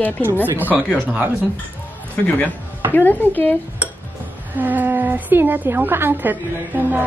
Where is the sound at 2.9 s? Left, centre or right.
Left.